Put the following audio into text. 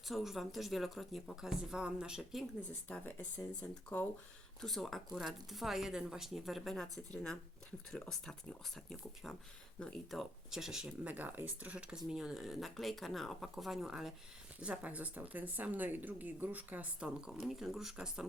Co już Wam też wielokrotnie pokazywałam, nasze piękne zestawy Essence & Co. Tu są akurat dwa, jeden właśnie werbena cytryna, ten, który ostatnio kupiłam. No i to cieszę się mega, jest troszeczkę zmieniona naklejka na opakowaniu, ale zapach został ten sam. No i drugi gruszka z tonką. Mi ten gruszka z tonką